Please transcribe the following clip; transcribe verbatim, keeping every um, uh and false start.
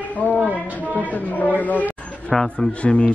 Oh, entonces no voy a Found some Jimmy.